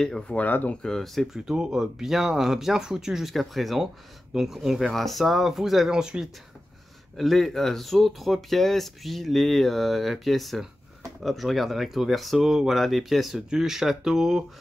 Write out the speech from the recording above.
Et voilà, donc c'est plutôt bien, bien foutu jusqu'à présent. Donc on verra ça. Vous avez ensuite les autres pièces, puis les pièces, hop, je regarde recto verso, voilà les pièces du château.